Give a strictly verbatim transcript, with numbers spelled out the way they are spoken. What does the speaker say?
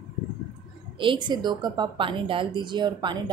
एक से दो कप आप पानी डाल दीजिए और पानी।